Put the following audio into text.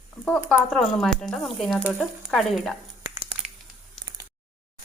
അപ്പോൾ പാത്രം ഒന്നും മാറ്റണ്ട, നമുക്കിതിനകത്തോട്ട് കടുകിടാം.